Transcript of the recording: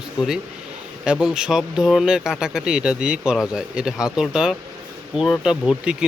করি এবং সব ধরনের কাটাকাটি এটা দিয়ে করা যায়। এটা হাতলটা পুরোটা ভর্তি।